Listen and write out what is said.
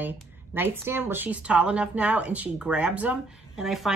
nightstand. Well, she's tall enough now and she grabs them, and I find